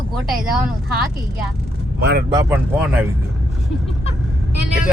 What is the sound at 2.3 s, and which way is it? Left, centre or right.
Speech, centre.